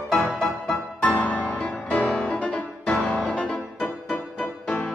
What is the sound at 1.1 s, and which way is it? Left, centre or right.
Music, left.